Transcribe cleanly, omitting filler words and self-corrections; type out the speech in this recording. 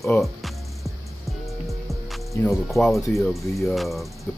Up, you know, the quality of the